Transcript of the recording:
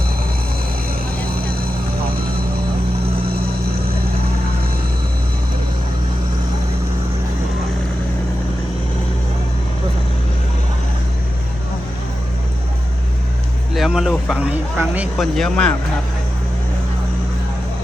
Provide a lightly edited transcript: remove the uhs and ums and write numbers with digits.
เดี๋ยวมาดูฝั่งนี้ ฝั่งนี้คนเยอะมากนะครับ